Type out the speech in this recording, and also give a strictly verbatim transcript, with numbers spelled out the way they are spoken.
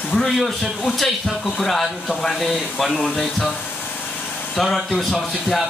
गुरु यो उच्च स्तरको कुराहरू तपाईँले भन्नुहुँदैछ, तर त्यो संस्कृति।